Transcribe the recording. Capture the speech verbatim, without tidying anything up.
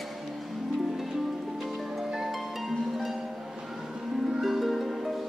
(no speech)